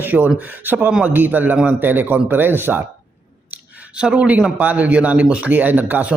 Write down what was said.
Sa pamamagitan lang ng telekonferensya. Sa ruling ng panel, unanimously ay nagkasundo.